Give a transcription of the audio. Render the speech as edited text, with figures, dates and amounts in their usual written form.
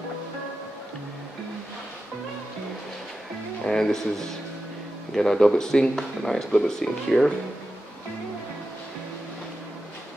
And this is, you get a double sink, a nice double sink here.